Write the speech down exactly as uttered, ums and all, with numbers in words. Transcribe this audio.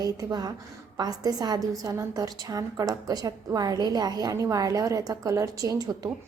इथे पहा, पाच ते सहा दिवसानंतर छान कडक अशा वाळलेले आहे आणि वाळल्यावर याचा कलर चेंज होतो.